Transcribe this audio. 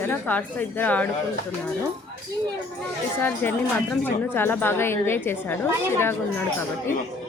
కార్స్తో ఇద్దరు ఆడుకుంటున్నారు. ఈసారి జర్నీ మాత్రం చిన్ను చాలా బాగా ఎంజాయ్ చేశాడు, చిరాగు ఉన్నాడు కాబట్టి.